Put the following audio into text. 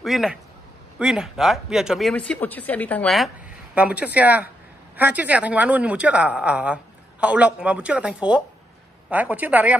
Win này, Win này. Đấy, bây giờ chuẩn bị em ship một chiếc xe đi Thanh Hóa và một chiếc xe, hai chiếc xe ở Thanh Hóa luôn, nhưng một chiếc ở Hậu Lộc và một chiếc ở thành phố. Đấy, có chiếc đà em.